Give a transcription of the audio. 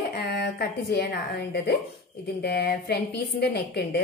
Cut ചെയ്യാൻ വേണ്ടത് ഇതിന്റെ ഫ്രണ്ട് പീസിന്റെ നെക്ക് ഉണ്ട്.